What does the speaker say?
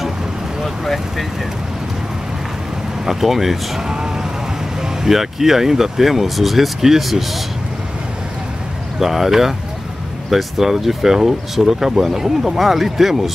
Atualmente. E aqui ainda temos os resquícios da área da Estrada de Ferro Sorocabana. Vamos dar uma... Ali temos